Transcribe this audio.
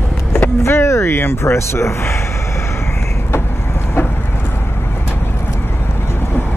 Very impressive.